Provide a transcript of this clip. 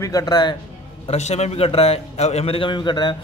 भी कट रहा है, रशिया में भी कट रहा है, अमेरिका में भी कट रहा है।